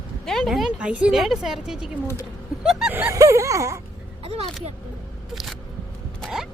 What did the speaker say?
പൈസ. ദേണ്ട സേറ ചേച്ചിക്ക് മോതിരം. അത് ബാക്കി.